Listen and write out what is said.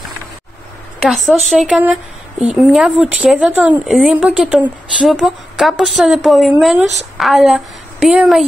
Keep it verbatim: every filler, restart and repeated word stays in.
Καθώς έκανα μια βουτιά, είδα τον Λίμπο και τον Σούπο κάπως ταλαιπωρημένους, αλλά πήρε.